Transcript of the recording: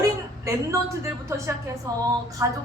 어린 렘넌트들부터 시작해서 가족.